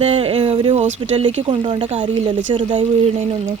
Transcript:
ഒരു ഹോസ്പിറ്റലിലേക്ക് കൊണ്ടുപോകേണ്ട കാര്യമില്ലല്ലോ ചെറുതായി വീണതിനൊന്നും.